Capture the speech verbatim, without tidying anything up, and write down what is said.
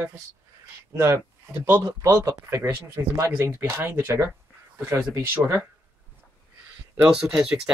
Rifles. Now, the bulb, bullpup configuration, which means the magazine's behind the trigger, which allows it to be shorter. It also tends to extend.